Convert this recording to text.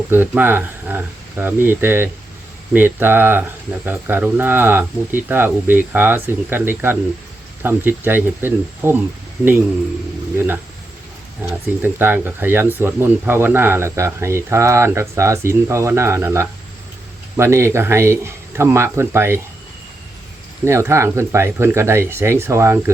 เกิดมา ก็มีแต่ เมตตา แล้วก็กรุณา มุทิตา อุเบกขา ซึ่งกันและกัน ทำจิตใจให้เป็นพรหมนิ่งอยู่นะ สิ่งต่างๆ ก็ขยันสวดมนต์ภาวนา แล้วก็ให้ทาน รักษาศีลภาวนานั่นล่ะ บัดนี้ก็ให้ธรรมะเพิ่นไป แนวทางเพิ่นไป เพิ่นก็ได้แสงสว่างเกิด